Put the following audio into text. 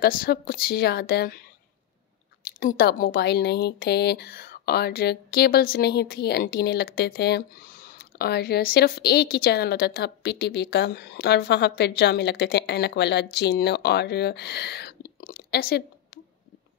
का सब कुछ याद है। तब मोबाइल नहीं थे और केबल्स नहीं थी, एंटीने लगते थे और सिर्फ़ एक ही चैनल होता था PTV का, और वहाँ पे ड्रामे लगते थे, ऐनक वाला जिन और ऐसे।